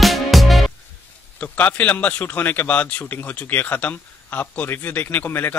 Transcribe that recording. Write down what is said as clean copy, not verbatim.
तो काफ़ी लंबा शूट होने के बाद शूटिंग हो चुकी है ख़त्म। आपको रिव्यू देखने को मिलेगा।